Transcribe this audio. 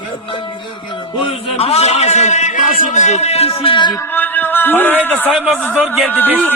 Bu yüzden biz de akşam taşındık, düşündük. Parayı da sayması zor geldi.